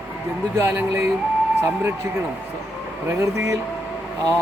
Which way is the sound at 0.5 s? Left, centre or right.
Right.